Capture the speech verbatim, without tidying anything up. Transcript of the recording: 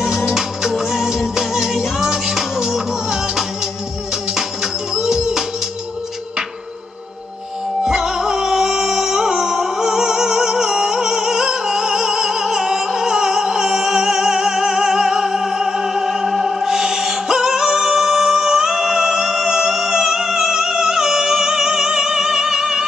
Bu əldə yaşıl.